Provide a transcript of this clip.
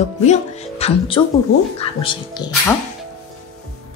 고요. 방 쪽으로 가보실게요.